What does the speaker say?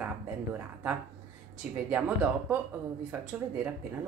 Ben dorata. Ci vediamo dopo, vi faccio vedere appena l'ho.